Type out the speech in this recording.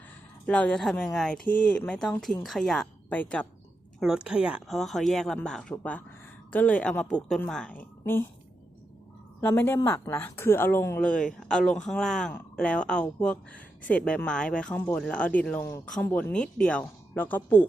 เราจะทำยังไงที่ไม่ต้องทิ้งขยะไปกับ รถขยะ เพราะว่าเขาแยกลำบากถูกปะก็เลยเอามาปลูกต้นไม้นี่ เราไม่ได้หมักนะ คือเอาลงเลย เอาลงข้างล่าง แล้วเอาพวกเศษใบไม้ไว้ข้างบน แล้วเอาดินลงข้างบนนิดเดียว แล้วก็ปลูก